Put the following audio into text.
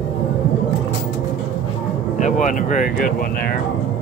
That wasn't a very good one there.